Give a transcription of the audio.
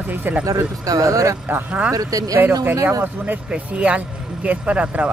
Se dice? La retroexcavadora. Ajá, pero queríamos un especial que es para trabajar.